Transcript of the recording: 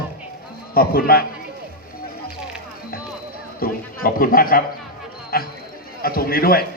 ขอบคุณมาก ถุงขอบคุณมากครับ อ่ะเอาถุงนี้ด้วย